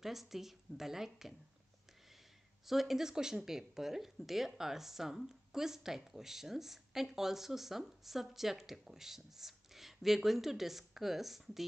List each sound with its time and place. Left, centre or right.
0.0 s speech: centre
2.6 s speech: centre